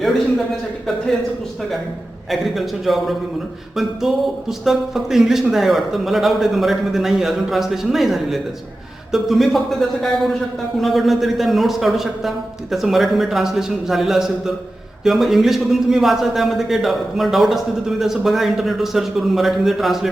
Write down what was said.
Addition करण्यासाठी कथ्थे यांचं पुस्तक आहे ॲग्रिकल्चर जॉग्राफी म्हणून, पण तो पुस्तक फक्त इंग्लिशमध्ये आहे वाटतं, मला डाऊट आहे, मराठीमध्ये नाही आहे अजून, ट्रान्सलेशन नाही झालेलं आहे त्याचं. तर तुम्ही फक्त त्याचं काय करू शकता, कुणाकडनं तरी त्या नोट्स काढू शकता, त्याचं मराठीमध्ये ट्रान्सलेशन झालेलं असेल तर, किंवा मग इंग्लिशमधून तुम्ही वाचा, त्यामध्ये काही तुम्हाला डाऊट असतील तर तुम्ही त्याचं बघा इंटरनेटवर सर्च करून मराठीमध्ये ट्रान्सलेट.